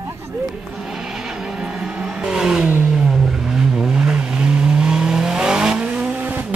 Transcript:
(no speech)